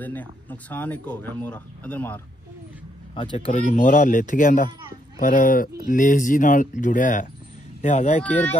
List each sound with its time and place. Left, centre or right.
0.0 s speech: centre
3.2 s speech: left
8.2 s speech: centre